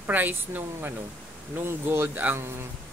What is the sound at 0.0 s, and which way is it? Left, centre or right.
Speech, right.